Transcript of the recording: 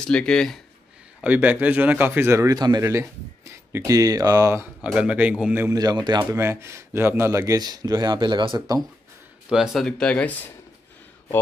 लेके अभी बैकरेस्ट जो है ना काफ़ी ज़रूरी था मेरे लिए, क्योंकि अगर मैं कहीं घूमने वूमने जाऊँगा तो यहाँ पे मैं जो है अपना लगेज जो है यहाँ पे लगा सकता हूँ। तो ऐसा दिखता है गाइस।